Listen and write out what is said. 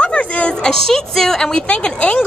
Buffers is a Shih Tzu and we think an